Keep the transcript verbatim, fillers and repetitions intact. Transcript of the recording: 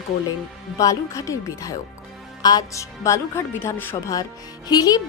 করলেন বালুরঘাটের বিধায়ক। আজ বালুরঘাট বিধানসভার হিলি।